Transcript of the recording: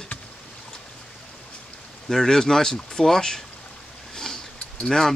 There it is, nice and flush. And now I'm